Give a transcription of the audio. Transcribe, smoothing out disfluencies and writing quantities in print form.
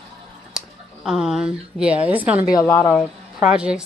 Yeah, it's going to be a lot of projects.